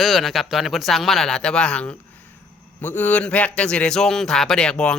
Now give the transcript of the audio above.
อนะครับ ตอนนี้เพิ่นสั่งมาแล้วล่ะ แต่ว่าหังมื้ออื่นแพ็คจั่งสิได้ส่ง ถ้าปลาแดกบอง